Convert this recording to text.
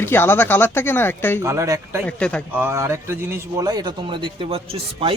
কি আলাদা কালার থাকে না একটাই? কালার একটাই। একটাই থাকে। আর আরেকটা জিনিস বলা, এটা তোমরা দেখতে পাচ্ছ স্পাইক।